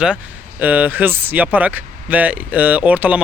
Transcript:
Hız yaparak ve ortalama.